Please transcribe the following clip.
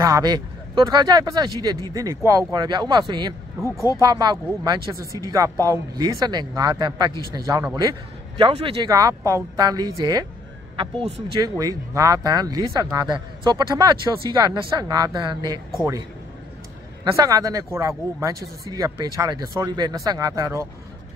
ဒါပဲ။ဆိုတော့တခါကျရင်ပိုက်ဆံရှိတဲ့ဒီအသင်းတွေကွာအောင်ကွာတယ်ဗျ။ဥပမာဆိုရင်အခုခိုးဖာမာကို Manchester City ကပေါင်45တန်း package နဲ့ရောင်းတာပေါ့လေ။ပြောင်းရွှေ့ကြေးကပေါင်တန်း40အပိုစုချင်းငွေ5တန်း45တန်းဆိုတော့ပထမ Chelsea က25တန်းနဲ့ခေါ်တယ်25တန်းနဲ့ခေါ်တာကို Manchester City ကပယ်ချလိုက်တယ်။ Sorry ပဲ25တန်းတော့။